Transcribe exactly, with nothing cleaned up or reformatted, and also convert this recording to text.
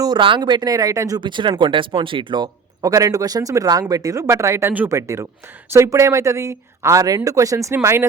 Wrong పెట్టిన right అని చూపించారు అనుకోండి రెస్పాన్స్ షీట్లో. ఒక రెండు క్వశ్చన్స్ మీరు రాంగ్ పెట్టిర్రు, బట్ రైట్ అని చూపెట్టిర్రు. సో ఇప్పుడు ఏమవుతుంది? ఆ రెండు క్వశ్చన్స్ని మైనస్.